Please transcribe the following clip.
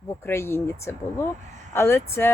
В Україні це було, але це.